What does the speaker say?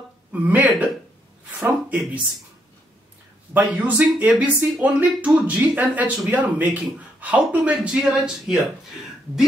Made from ABC. By using ABC only 2 G and H we are making. How to make G and H here?